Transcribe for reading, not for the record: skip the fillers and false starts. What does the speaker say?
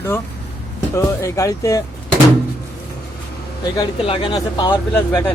তো এই গাড়িতে লাগানো আছে power plus battery.